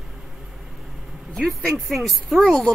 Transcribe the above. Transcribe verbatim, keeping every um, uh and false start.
You think things through a little.